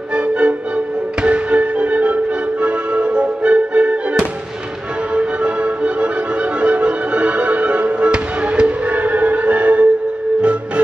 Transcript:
(no speech)